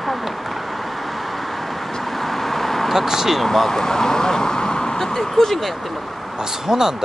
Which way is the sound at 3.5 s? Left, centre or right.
Centre.